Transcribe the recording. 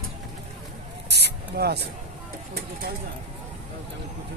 बस।